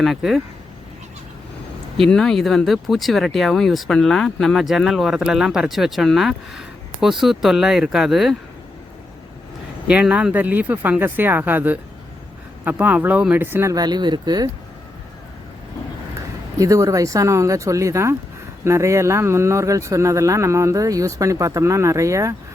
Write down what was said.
எனக்கு இன்னும் இது வந்து பூச்சி விரட்டியாகவும் யூஸ் பண்ணலாம். நம்ம ஜன்னல் ஓரத்துலலாம் பறித்து வச்சோம்னா கொசு தொல்லை இருக்காது. ஏன்னா அந்த லீஃபு ஃபங்கஸே ஆகாது. அப்போ அவ்வளோ மெடிசினல் வேல்யூ இருக்குது. இது ஒரு வயசானவங்க சொல்லி தான் நிறையெல்லாம் முன்னோர்கள் சொன்னதெல்லாம் நம்ம வந்து யூஸ் பண்ணி பார்த்தோம்னா நிறைய.